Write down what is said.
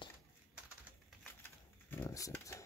That's it.